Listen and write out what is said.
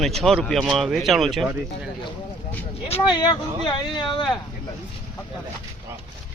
6 રૂપિયામાં વેચાણું છે. 1 રૂપિયા હવે.